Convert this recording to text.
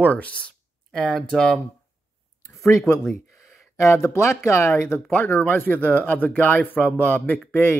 Worse and frequently. And the black guy, the partner, reminds me of the guy from McBay.